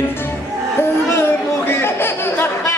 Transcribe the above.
Boogie.